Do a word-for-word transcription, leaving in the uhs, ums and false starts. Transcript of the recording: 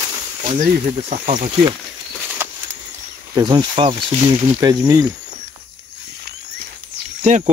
Olha aí, gente, essa fava aqui, ó. Pezão de fava subindo aqui no pé de milho. Tem a cor.